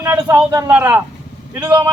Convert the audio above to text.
ఉన్నాడు సహోదరులారా. ఇదిగో.